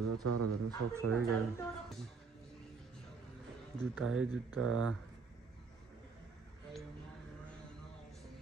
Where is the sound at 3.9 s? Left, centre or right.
Right.